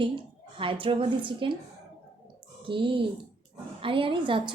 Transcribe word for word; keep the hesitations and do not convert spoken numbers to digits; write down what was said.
Hyderabadi chicken. কি? আরে আরে, যাচ্ছ।